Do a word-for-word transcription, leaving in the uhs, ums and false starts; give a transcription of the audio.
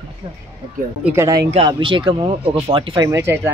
Okay, ఇక్కడ ఇంకా అభిషేకము ఒక forty five minutes అవుతుంది.